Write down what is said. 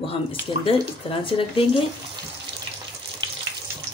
वो हम इसके अंदर इस तरह से रख देंगे।